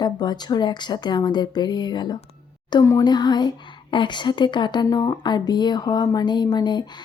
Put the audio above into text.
বছর একসাথে আমাদের পেরিয়ে গেল। তো মনে হয় একসাথে কাটানো আর বিয়ে হওয়া মানেই মানে।